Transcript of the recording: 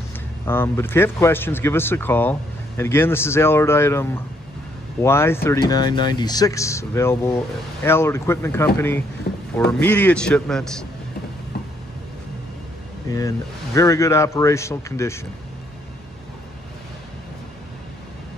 But if you have questions, give us a call. And again, this is Allard item Y3996, available at Allard Equipment Company for immediate shipment in very good operational condition.